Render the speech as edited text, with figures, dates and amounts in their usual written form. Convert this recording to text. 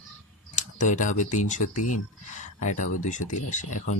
তো এটা হবে 303 আর এটা হবে 283। এখন।